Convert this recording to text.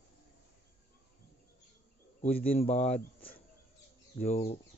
कुछ दिन बाद जो।